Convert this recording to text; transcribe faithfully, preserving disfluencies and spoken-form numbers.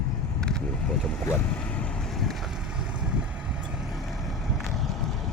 อยู่พอสมควร